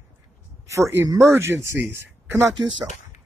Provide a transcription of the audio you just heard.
for emergencies cannot do so.